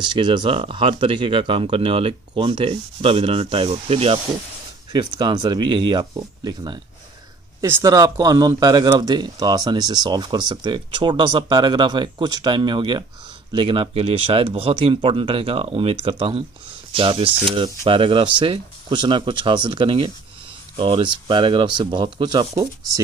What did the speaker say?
के जैसा हर तरीके का काम करने वाले कौन थे? रविंद्रनाथ टैगोर। फिर ये आपको फिफ्थ का आंसर भी यही आपको लिखना है। इस तरह आपको अननोन पैराग्राफ दे तो आसानी से सॉल्व कर सकते हो। एक छोटा सा पैराग्राफ है, कुछ टाइम में हो गया, लेकिन आपके लिए शायद बहुत ही इंपॉर्टेंट रहेगा। उम्मीद करता हूँ कि आप इस पैराग्राफ से कुछ ना कुछ हासिल करेंगे और इस पैराग्राफ से बहुत कुछ आपको सीख।